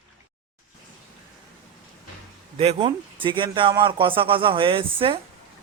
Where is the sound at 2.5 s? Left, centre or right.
Centre.